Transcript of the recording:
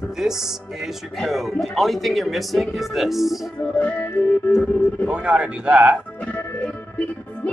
This is your code. The only thing you're missing is this. But we know how to do that.